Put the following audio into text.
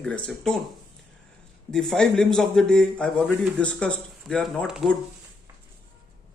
Aggressive tone. The five limbs of the day I've already discussed, they are not good.